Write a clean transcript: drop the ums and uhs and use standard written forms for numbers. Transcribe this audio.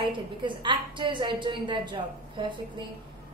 Because actors are doing their job perfectly.